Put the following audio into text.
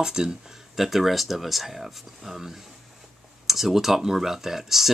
Often that the rest of us have. So we'll talk more about that.